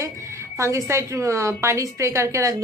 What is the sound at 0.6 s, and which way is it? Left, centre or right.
Speech, right.